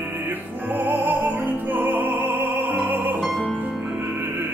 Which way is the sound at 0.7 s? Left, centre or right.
Right.